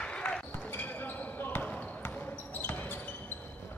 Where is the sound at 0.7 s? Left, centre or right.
Left.